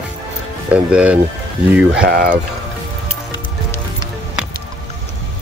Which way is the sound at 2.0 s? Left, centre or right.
Right.